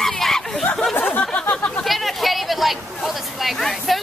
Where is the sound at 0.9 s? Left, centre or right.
Left.